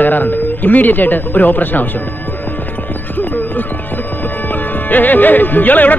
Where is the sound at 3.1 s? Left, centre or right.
Left.